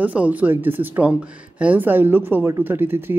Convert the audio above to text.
Also exist strong. Hence, I will look forward to 33.